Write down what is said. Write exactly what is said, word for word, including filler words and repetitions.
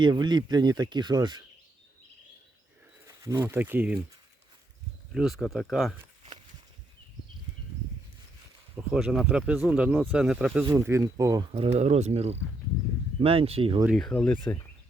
Є вліплені такі, що аж. Ну, такий він. Плюска така. Похожа на трапезунда, але це не трапезунд, він по розміру менший горіх, але це.